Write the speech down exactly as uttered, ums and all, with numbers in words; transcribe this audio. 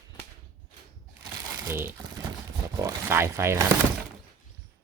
นี่ แล้วก็สายไฟนะครับ